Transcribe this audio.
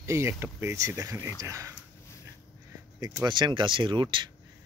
এই একটা পেয়েছি, দেখেন, এটা দেখতে পাচ্ছেন গাছের রুট।